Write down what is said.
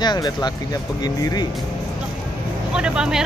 Ngeliat lakinya pergi diri. Kok udah pamer?